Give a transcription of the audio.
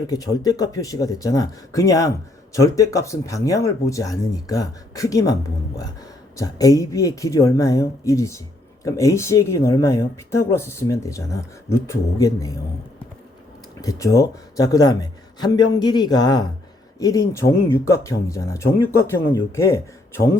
이렇게 절대값 표시가 됐잖아. 그냥 절대값은 방향을 보지 않으니까 크기만 보는 거야. 자, AB의 길이 얼마예요? 1이지. 그럼 AC의 길이는 얼마예요? 피타고라스 쓰면 되잖아. 루트 5겠네요. 됐죠? 자, 그 다음에 한변 길이가 1인 정육각형이잖아. 정육각형은 이렇게 정